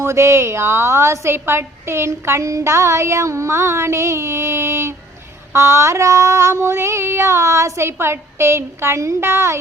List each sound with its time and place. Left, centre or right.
0.0 s a woman's voice: right